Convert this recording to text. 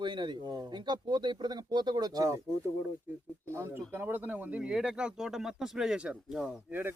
పోయినది. ఇంకా పూత ఇప్పుడు పూత కూడా వచ్చింది. పూత కూడా వచ్చింది, చూస్తున్నారు. అవును, కనబడుతూనే ఉంది. 7 ఎకరాల తోట మొత్తం స్ప్రే చేశారు. 7.